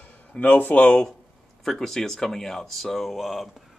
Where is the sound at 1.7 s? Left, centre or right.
Centre.